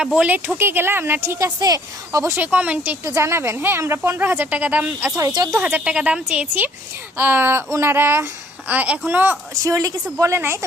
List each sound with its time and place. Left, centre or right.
0.2 s speech: right
1.5 s a woman's voice: right
2.3 s speech: right
3.2 s speech: right
4.4 s speech: right
4.9 s a woman's voice: right
5.3 s a woman's voice: right
5.7 s a woman's voice: centre; by 8.3 s right
8.6 s speech: right
9.6 s a woman's voice: right